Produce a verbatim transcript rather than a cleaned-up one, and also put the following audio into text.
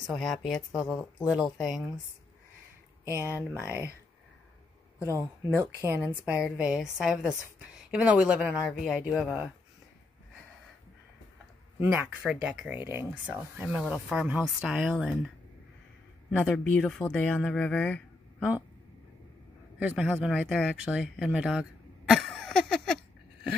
So happy. It's the little, little things. And my little milk can inspired vase. I have this, even though we live in an R V, I do have a knack for decorating. So I have my little farmhouse style and another beautiful day on the river. Oh, there's my husband right there actually, and my dog.